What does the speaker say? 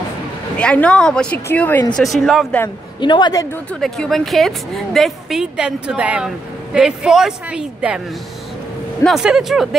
I know, but she Cuban, so she loved them. You know what they do to the Cuban kids? They feed them to them. They force feed them. No, say the truth.